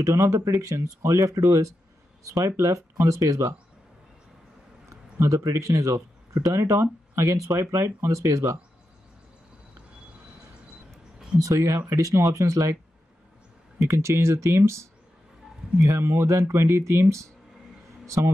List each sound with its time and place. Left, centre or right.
0.0 s speech: right
4.8 s a man's voice: right
11.3 s speech: right
13.8 s speech: right
16.0 s a man's voice: right